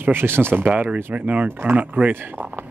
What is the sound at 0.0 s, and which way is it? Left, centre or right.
Speech, right.